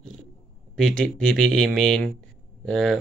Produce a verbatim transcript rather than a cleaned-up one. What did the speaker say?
P T, P P E mean uh,